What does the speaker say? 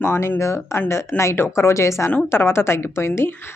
Morning and night ఒక్కరోజు వేసాను, తర్వాత తగ్గిపోయింది.